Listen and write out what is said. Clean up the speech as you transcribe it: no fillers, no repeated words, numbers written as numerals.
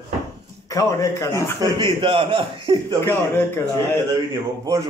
Kao nekada. Ispred dana. Da Kao nekada, Čekaj da vidimo. Bože.